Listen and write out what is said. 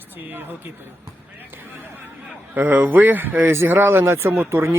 Голкіперів. Ви зіграли на цьому турнірі.